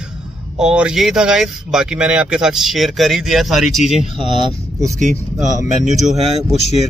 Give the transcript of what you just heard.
और यही था गाइस, बाकी मैंने आपके साथ शेयर कर ही दिया सारी चीज़ें। उसकी मेन्यू जो है वो शेयर।